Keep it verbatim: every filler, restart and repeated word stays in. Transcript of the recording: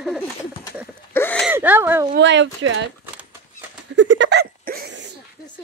That went way off track.